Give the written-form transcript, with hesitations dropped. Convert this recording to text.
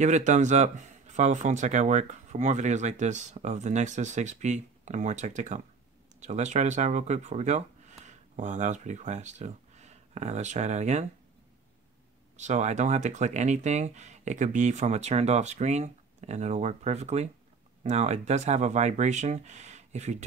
Give it a thumbs up. Follow Phone Tech at Work for more videos like this of the Nexus 6P and more tech to come. So let's try this out real quick before we go. Wow, that was pretty fast too. All right, let's try that again. So I don't have to click anything. It could be from a turned off screen and it'll work perfectly. Now it does have a vibration. If you